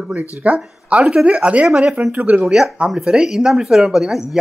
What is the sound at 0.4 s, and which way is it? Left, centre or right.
Speech, right.